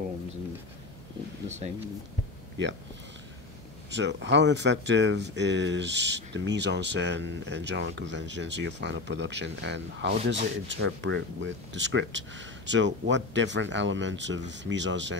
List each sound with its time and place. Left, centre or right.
2.6 s speech: right
3.9 s speech: right